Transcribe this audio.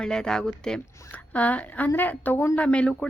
ಒಳ್ಳೆಯದಾಗುತ್ತೆ. ಅಂದರೆ ತೊಗೊಂಡ ಮೇಲೂ ಕೂಡ.